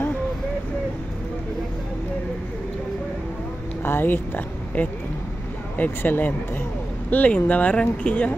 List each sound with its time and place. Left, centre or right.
3.8 s a woman's voice: left